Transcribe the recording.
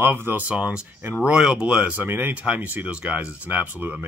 Love those songs. And Royal Bliss, I mean, anytime you see those guys, it's an absolute amazing.